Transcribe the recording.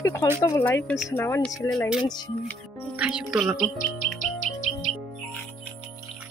Khol tobo lai ko swnamani sele lai mansi. Thaisuk tola o.